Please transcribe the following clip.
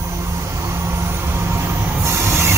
(no speech)